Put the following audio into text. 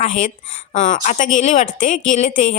आहेत. आता गेले वाटते, गेले ते.